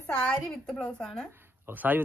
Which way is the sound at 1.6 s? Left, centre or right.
Right.